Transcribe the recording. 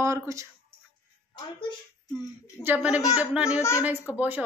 और कुछ? और कुछ? जब मैंने वीडियो बनानी होती है ना, इसको बहुत शौक।